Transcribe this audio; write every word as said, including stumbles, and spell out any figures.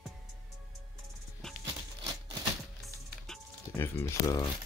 The infamous uh,